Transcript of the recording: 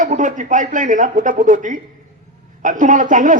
फूटवरती pipeline आहे ना, फुटाफूट होती. आणि तुम्हाला चांगलं.